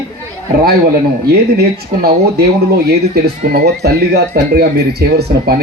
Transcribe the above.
రాయవలను. ఏది నేర్చుకున్నావో, దేవునిలో ఏది తెలుసుకున్నావో తల్లిగా తండ్రిగా మీరు చేయవలసిన పని.